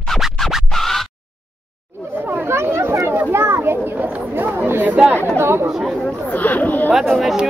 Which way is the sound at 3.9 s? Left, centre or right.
Right.